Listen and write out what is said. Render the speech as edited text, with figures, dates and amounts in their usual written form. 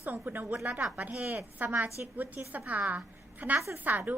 ทรงคุณวุฒิระดับประเทศ สมาชิกวุฒิสภา คณะศึกษาดู